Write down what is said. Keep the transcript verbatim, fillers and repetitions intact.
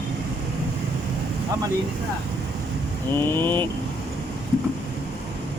Ah, malinis na. Mm.